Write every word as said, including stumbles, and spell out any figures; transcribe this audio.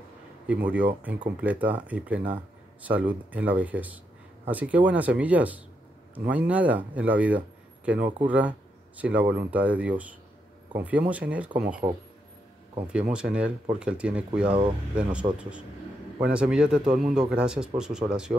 Y murió en completa y plena salud en la vejez. Así que buenas semillas, no hay nada en la vida que no ocurra sin la voluntad de Dios. Confiemos en Él como Job. Confiemos en Él porque Él tiene cuidado de nosotros. Buenas semillas de todo el mundo, gracias por sus oraciones.